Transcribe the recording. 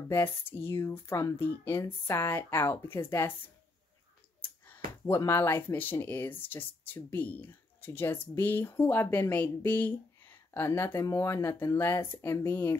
Best you from the inside out, because that's what my life mission is, just to just be who I've been made to be, nothing more, nothing less, and being